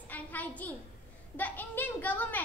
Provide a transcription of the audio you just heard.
And hygiene. The Indian government